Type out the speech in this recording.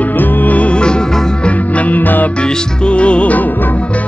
Nang mabisto.